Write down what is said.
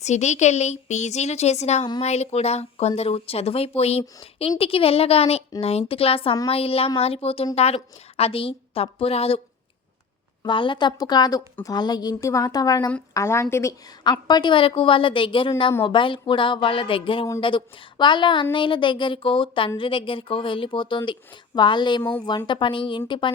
సిటీకెళ్ళి పీజీలు చేసిన అమ్మాయిలు కూడా కొందరు చదువైపోయి ఇంటికి వెళ్ళగానే 9th class అమ్మాయిల్లా మారిపోతుంటారు. అది తప్పు రాదు, వాళ్ళ తప్పు కాదు, వాళ్ళ ఇంటి వాతావరణం అలాంటిది. అప్పటి వరకు వాళ్ళ దగ్గరున్న మొబైల్ కూడా వాళ్ళ దగ్గర ఉండదు. వాళ్ళ అన్నయ్యల దగ్గరికో తండ్రి దగ్గరికో వెళ్ళిపోతుంది. వాళ్ళేమో వంట పని, ఇంటి పని.